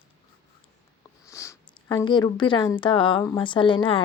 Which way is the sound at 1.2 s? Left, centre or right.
Centre.